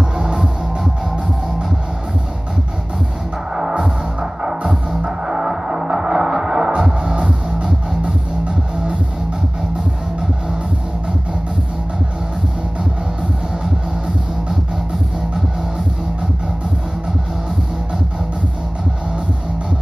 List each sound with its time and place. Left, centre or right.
0.2 s music: right
3.5 s music: right